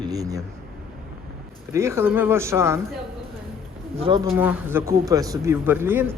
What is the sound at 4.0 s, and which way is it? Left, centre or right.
Speech, centre.